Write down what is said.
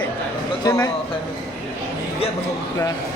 แล้วก็ ใช่ไหม ใคร เวียดปทุม เหรอ